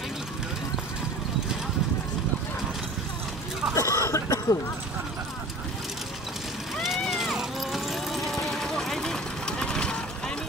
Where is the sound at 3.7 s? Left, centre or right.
Left.